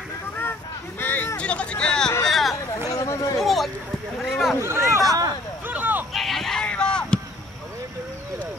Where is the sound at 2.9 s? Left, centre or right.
Left.